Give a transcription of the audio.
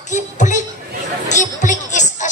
Kiplik. Kiplik is a